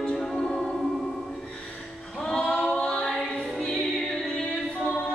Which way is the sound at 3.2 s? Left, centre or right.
Left.